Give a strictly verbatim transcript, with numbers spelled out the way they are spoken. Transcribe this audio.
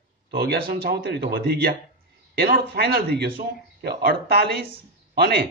તો અગિયારસો છોતેર તો વધી ગયા. એનો અર્થ ફાઇનલ થઈ ગયો શું કે અડતાલીસ અને.